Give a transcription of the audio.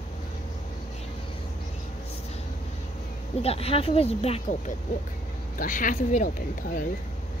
We got half of his back open. Look, got half of it open, part of.